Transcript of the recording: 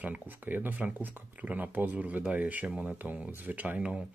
Jednofrankówka, która na pozór wydaje się monetą zwyczajną.